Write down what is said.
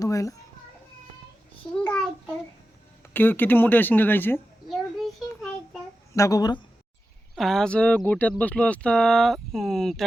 गायला? शिंगायचं. किती मोठे आहे शिंग गायचे? एवढी शिंगायचं. दाखव बरं. आज गोट्यात बसलो असता त्या.